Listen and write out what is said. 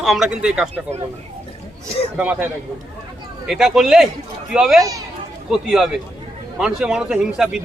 আমরা কিন্তু এই কাজটা করবো না, এটা মাথায় রাখবেন। এটা করলে কি হবে? ক্ষতি হবে, মানুষে মানুষের হিংসা।